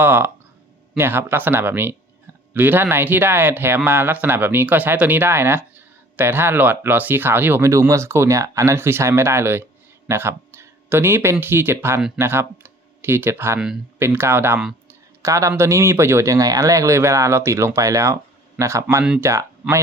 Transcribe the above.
เนี่ยครับลักษณะแบบนี้ หรือถ้าไหนที่ได้แถมมาลักษณะแบบนี้ก็ใช้ตัวนี้ได้นะ แต่ถ้าหลอดสีขาวที่ผมให้ดูเมื่อสักครู่เนี้ยอันนั้นคือใช้ไม่ได้เลยนะครับ ตัวนี้เป็น T7000 นะครับ T7000 เป็นกาวดำกาวดำตัวนี้มีประโยชน์ยังไง อันแรกเลยเวลาเราติดลงไปแล้วนะครับ มันจะไม่